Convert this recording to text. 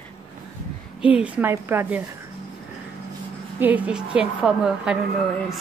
He is my brother. This is Transformer. I don't know.